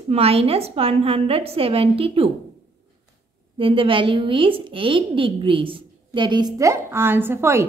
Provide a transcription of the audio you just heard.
Minus 172. Then the value is 8 degrees. That is the answer for it.